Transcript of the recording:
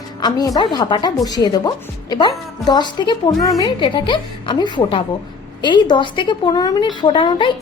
আমি এবার ভাপাটা বসিয়ে দেবো। এবার 10 থেকে 15 মিনিট এটাকে আমি ফোটাবো। এই 10 থেকে 15 মিনিট ফোটানোটাই।